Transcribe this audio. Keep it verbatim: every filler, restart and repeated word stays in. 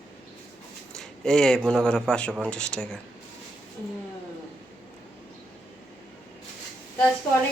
এই এই মনে করো পাঁচশো পঞ্চাশ টাকা। তো আজকে অনেক।